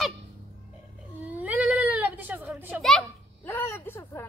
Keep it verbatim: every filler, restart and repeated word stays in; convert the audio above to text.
لا لا لا لا لا، بديش أصغر، بديش أصغر. لا لا لا، بديش أصغر.